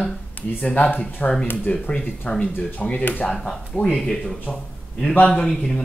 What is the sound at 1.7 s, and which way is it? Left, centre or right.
Speech, centre.